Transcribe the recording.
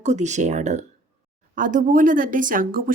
ദിശയാണ്. അതുപോലെ തന്നെ.